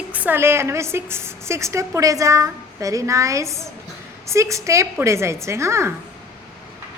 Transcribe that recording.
Six आले. अन्वे, six, six step पुढे जा. Very nice. Six step पुढे जायचं आहे. हां.